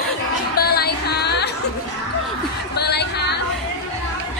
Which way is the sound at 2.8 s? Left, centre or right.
Left.